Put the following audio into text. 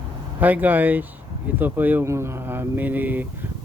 Hi guys, ito po yung mini.